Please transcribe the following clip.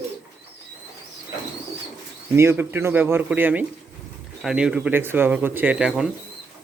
নিওপেপটিনও ব্যবহার করি আমি, আর নিউট্রিপ্লেক্সও ব্যবহার করছি এটা এখন।